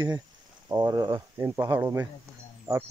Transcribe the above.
हैं और इन पहाड़ों में।